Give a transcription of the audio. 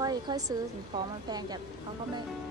ค่อยซื้อของมันแพงจัดเขาก็ไม่